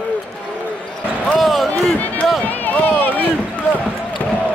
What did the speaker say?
Olimpia! Olimpia!